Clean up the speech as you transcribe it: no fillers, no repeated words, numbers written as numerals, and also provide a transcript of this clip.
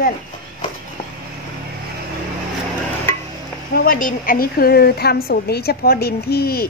เพราะว่าดินอันนี้คือทำสูตรนี้เฉพาะดินที่